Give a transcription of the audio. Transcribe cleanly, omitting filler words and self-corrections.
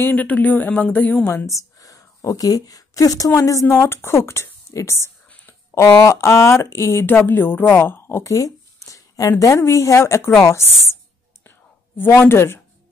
To live among the humans. Okay. Fifth one is not cooked. It's R-A-W, raw. Okay. And then we have across, wander.